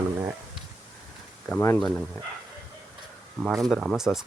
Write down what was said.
பண்ணுங்கள், கமெண்ட் பண்ணுங்கள், மறந்துடாமல்.